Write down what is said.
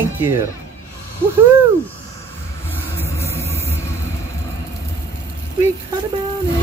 Thank you. Woohoo! We got a bounty.